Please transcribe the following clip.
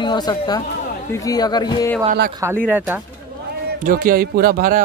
नहीं हो सकता, क्योंकि अगर ये वाला खाली रहता, जो कि अभी पूरा भरा है।